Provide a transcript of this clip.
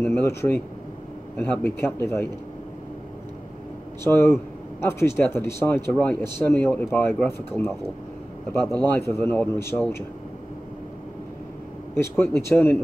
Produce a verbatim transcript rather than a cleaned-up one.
The military and had me captivated. So after his death I decided to write a semi-autobiographical novel about the life of an ordinary soldier. This quickly turned into